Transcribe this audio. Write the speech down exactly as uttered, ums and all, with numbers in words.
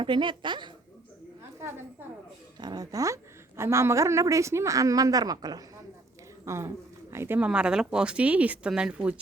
ఎత్తా తర్వాత అది మా అమ్మగారు ఉన్నప్పుడు వేసినాయి మందార మొక్కలు. అయితే మా మరదలు కోసి ఇస్తుందండి పూజ.